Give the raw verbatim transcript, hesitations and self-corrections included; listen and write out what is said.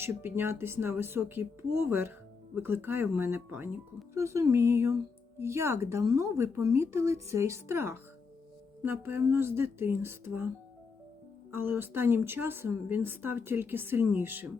Щоб піднятись на високий поверх, викликає в мене паніку. Розумію. Як давно ви помітили цей страх? Напевно, з дитинства. Але останнім часом він став тільки сильнішим.